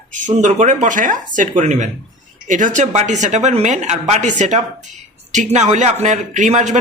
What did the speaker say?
সুন্দর করে বসায়া সেট করে নেবেন। এটা হচ্ছে বাটি সেট আপের মেন। আর বাটি সেট ঠিক না হলে আপনার ক্রিম আসবে।